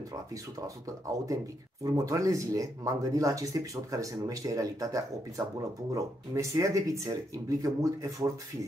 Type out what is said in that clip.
Pentru a fi 100% autentic. Următoarele zile m-am gândit la acest episod care se numește Realitatea opizzabună.ro. Meseria de pizzer implică mult efort fizic.